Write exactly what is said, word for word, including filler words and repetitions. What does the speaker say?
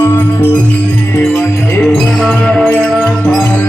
एक नारायण.